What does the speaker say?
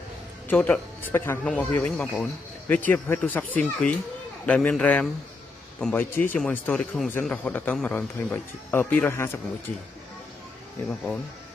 ចូលទៅ spec ខាងក្នុងរបស់វាវិញបងប្អូនវាជាប្រភេទទូរស័ព្ទ SIM 2ដែលមាន RAM 8 GB ជាមួយ storage ក្នុងម៉ាស៊ីនរហូតដល់ទៅ 128 GB 256 GB នេះបងប្អូន។